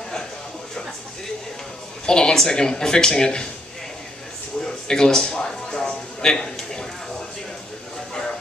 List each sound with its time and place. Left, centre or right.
2.0 s speech: centre
4.6 s music: centre